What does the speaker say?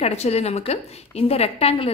கிடைச்சது நமக்கு. இந்த ரெக்டாங்கிள்.